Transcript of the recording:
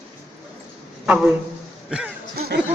А вы?